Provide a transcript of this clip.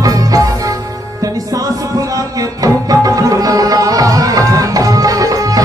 तनी सांस फुला के फूक।